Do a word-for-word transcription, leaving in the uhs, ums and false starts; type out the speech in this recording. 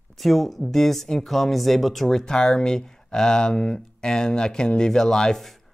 till this income is able to retire me, um, and I can live a life.